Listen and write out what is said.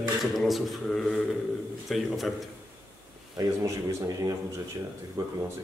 Co do losów tej oferty. A jest możliwość znalezienia w budżecie tych brakujących